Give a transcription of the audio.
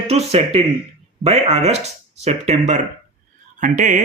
To set in by August September. అంటే.